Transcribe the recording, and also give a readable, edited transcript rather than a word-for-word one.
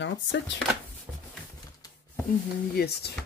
Угу, есть.